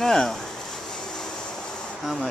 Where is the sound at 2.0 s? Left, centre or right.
Centre.